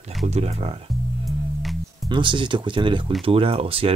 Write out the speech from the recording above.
La escultura es rara. No sé si esto es cuestión de la escultura o si